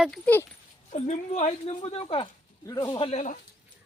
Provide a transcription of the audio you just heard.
किती? लिंबू आहेत, लिंबू देऊ का व्हिडिओवाल्याला?